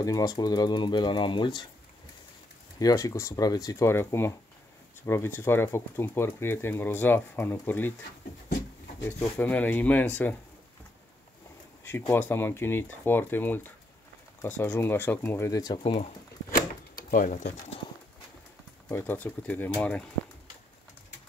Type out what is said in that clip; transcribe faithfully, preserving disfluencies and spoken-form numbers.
Din masculul de la domnul Bela n-am mulți. Ia și cu supraviețuitoare acum. Supraviețuitoarea a făcut un păr, prieten, grozav, a năpârlit. Este o femelă imensă. Și cu asta m-am chinuit foarte mult ca să ajung așa cum o vedeți acum. Hai la tata. Uitați-o cât e de mare.